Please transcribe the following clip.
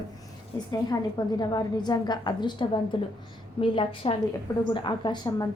మీ స్నేహాన్ని పొందిన వారు నిజంగా అదృష్టవంతులు. మీ లక్ష్యాలు ఎప్పుడు కూడా ఆకాశం అంత.